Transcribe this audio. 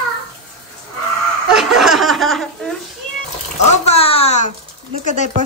Опа! Ну-ка дай.